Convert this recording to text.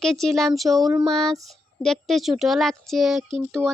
ছিলাম শোল মাছ, দেখতে ছোট লাগছে কিন্তু।